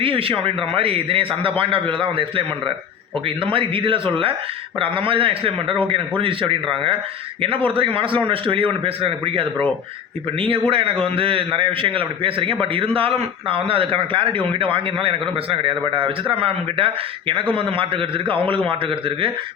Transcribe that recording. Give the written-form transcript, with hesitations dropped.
விஷயம் அப்படின்ற மாதிரி தினேஷ் அந்த பாயிண்ட் ஆஃப் வியூவில் தான் வந்து எக்ஸ்பிளைன் பண்ணுறாரு. ஓகே, இந்த மாதிரி டீட்டெயிலாக சொல்லல, பட் அந்த மாதிரி தான் எக்ஸ்பிளைன் பண்ணுறாரு. ஓகே, எனக்கு புரிஞ்சிருச்சு அப்படின்றாங்க. என்னை பொறுத்த வரைக்கும் மனசில் ஒன்று வச்சுட்டு வெளியே ஒன்று பேசுகிறது எனக்கு பிடிக்காது ப்ரோ. இப்போ நீங்கள் கூட எனக்கு வந்து நிறைய விஷயங்கள் அப்படி பேசுகிறீங்க, பட் இருந்தாலும் நான் வந்து அதுக்கான கிளாரிட்டி உங்ககிட்ட வாங்கினாலும் எனக்கு ஒன்றும் பிரச்சனை கிடையாது. பட் விசித்ரா மேம் கிட்ட எனக்கும் வந்து மாற்று கருத்து இருக்குது, அவங்களுக்கும் மாற்று கருத்து இருக்குது.